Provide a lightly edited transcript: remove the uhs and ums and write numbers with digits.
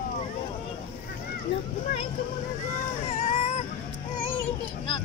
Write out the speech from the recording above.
Kumain ka muna dyan.